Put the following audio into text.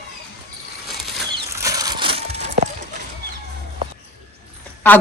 આ.